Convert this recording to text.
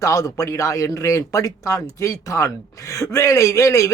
படிடா என்றேன். படித்தான், ஜெயித்தான். வேலை வேலை.